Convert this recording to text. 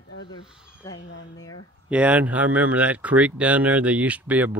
Other thing on there. Yeah, and I remember that creek down there. There used to be a